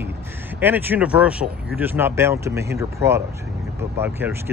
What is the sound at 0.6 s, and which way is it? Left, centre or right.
Speech, centre.